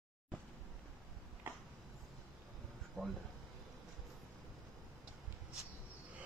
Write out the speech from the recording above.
Spalte.